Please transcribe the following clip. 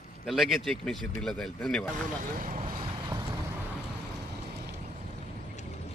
तर लगेच एक मेसेज दिला जाईल. धन्यवाद.